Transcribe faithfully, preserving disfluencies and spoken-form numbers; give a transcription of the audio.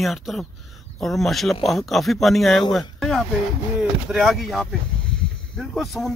हर तरफ और माशाल्लाह काफ़ी पानी आया हुआ है यहाँ पे, ये दरिया की यहाँ पे बिल्कुल समुद्र।